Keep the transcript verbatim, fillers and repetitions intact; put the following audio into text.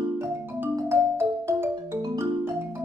(no speech)